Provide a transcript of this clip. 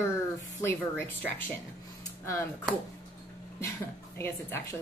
Flavor extraction. Cool. I guess it's actually